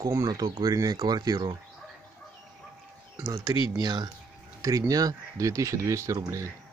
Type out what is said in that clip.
Комнату, вернее, квартиру на 3 дня. 3 дня 2200 рублей.